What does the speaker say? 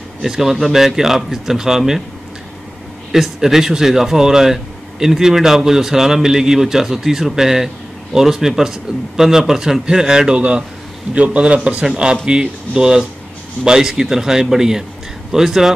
इसका मतलब है कि आपकी तनख्वाह में इस रेशो से इजाफ़ा हो रहा है। इंक्रीमेंट आपको जो सालाना मिलेगी वो 430 रुपये है और उसमें 15% फिर ऐड होगा, जो 15% आपकी 2022 की तनख्वाहें बढ़ी हैं। तो इस तरह।